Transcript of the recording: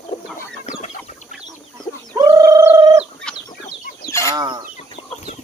हाँ।